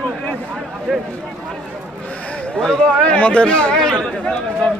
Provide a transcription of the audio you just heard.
আমাদের।